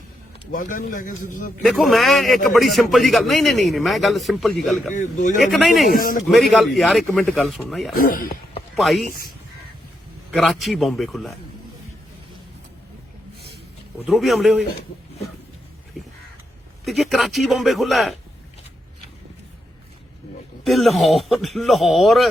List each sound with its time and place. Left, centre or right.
0.5 s a man's voice: left
1.6 s a man's voice: centre
4.9 s speech: left
5.4 s a man's voice: centre
5.9 s a man's voice: left
6.2 s a man's voice: centre
7.9 s speech: left
8.7 s speech: centre
9.0 s a man's voice: left
10.3 s a man's voice: centre
14.1 s a man's voice: centre
16.8 s a man's voice: centre
20.7 s a man's voice: centre